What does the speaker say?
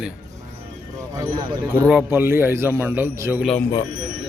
Kurvapalli, Aiza mandal, Jogulamba.